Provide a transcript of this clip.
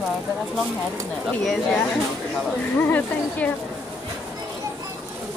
Well, but that's long haired, isn't it? He is, yeah. Thank you.